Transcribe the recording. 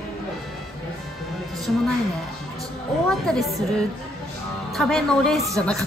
どうしようもないね。大当たりするためのレースじゃなかっ